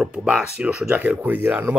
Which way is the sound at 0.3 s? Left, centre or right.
Right.